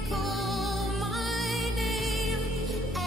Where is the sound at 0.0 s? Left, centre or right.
Centre.